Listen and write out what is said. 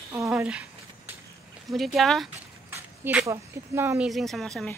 और मुझे क्या, ये देखो कितना अमेजिंग सा मौसम है।